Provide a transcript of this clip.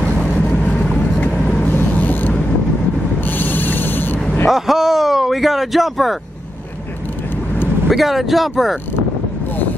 Oh, we got a jumper! We got a jumper!